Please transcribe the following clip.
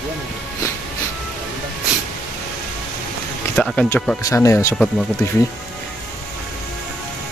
Kita akan coba ke sana ya Sobat Mlaku TV.